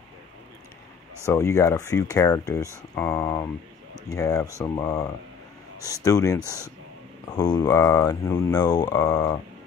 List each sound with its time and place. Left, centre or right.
1.2 s speech: centre